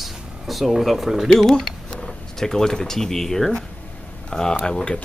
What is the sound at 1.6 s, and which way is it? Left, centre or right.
Speech, centre.